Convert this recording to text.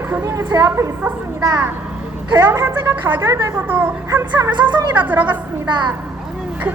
군인이 제 앞에 있었습니다. 계엄 해제가 가결되고도 한참을 서성이다 들어갔습니다.